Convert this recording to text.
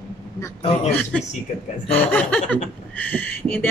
Nako. Oo. Sumisikat ka na. Hindi.